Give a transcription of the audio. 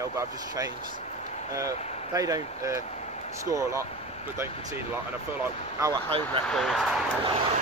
But I've just changed. They don't score a lot, but don't concede a lot, and I feel like our home record.